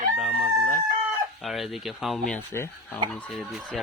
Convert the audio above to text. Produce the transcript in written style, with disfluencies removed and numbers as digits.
ব্রাহ্মাগুলা, আর এদিকে ফাউমি আছে, ফাউমি ছেড়ে দিয়েছি।